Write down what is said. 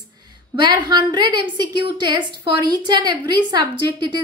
Where 100 MCQ test for each and every subject it is.